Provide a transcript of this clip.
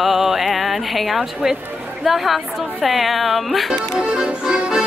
And hang out with the hostel fam.